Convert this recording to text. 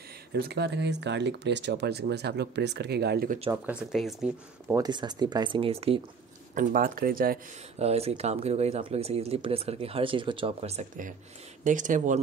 फिर उसके बाद है इस garlic press chopper, जिसकी मदद से आप लोग प्रेस करके गार्लिक को चॉप कर सकते हैं। इसकी बहुत ही सस्ती प्राइसिंग है इसकी। एंड बात करें जाए इसके काम की, तो गाइस आप लोग इसे ईजिली प्रेस करके हर चीज़ को चॉप कर सकते हैं। नेक्स्ट है वॉल।